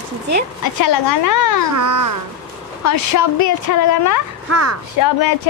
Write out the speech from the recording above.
चीजें। अच्छा लगा ना? हाँ। और शॉप भी अच्छा लगा ना? हाँ। शॉप में अच्छे।